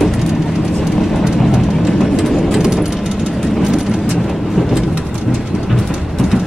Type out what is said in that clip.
(no speech)